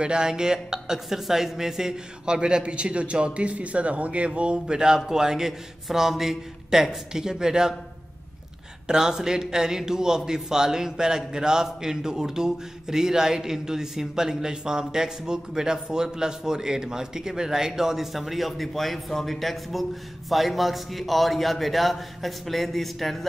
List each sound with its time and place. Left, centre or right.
0.0 s a woman's voice: right
4.4 s a man's voice: right
8.8 s a man's voice: centre